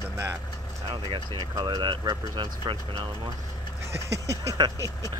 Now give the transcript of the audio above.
Than that. I don't think I've seen a color that represents French vanilla more.